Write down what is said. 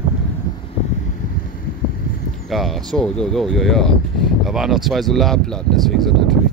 Ja, so, ja. Da waren noch zwei Solarplatten, deswegen sind natürlich.